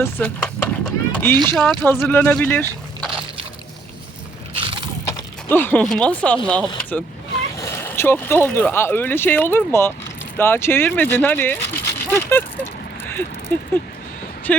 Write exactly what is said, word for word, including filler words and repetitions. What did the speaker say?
Burası. İnşaat hazırlanabilir. Masal ne yaptın? Çok doldur. Aa, öyle şey olur mu? Daha çevirmedin hani.